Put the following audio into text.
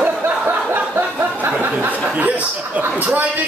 Yes, dry.